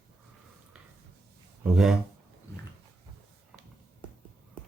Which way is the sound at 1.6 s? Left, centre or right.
Centre.